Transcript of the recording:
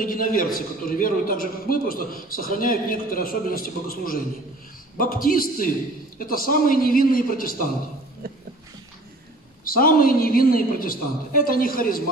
Единоверцы, которые веруют так же, как мы, просто сохраняют некоторые особенности богослужения. Баптисты – это самые невинные протестанты. Самые невинные протестанты. Это не харизматы.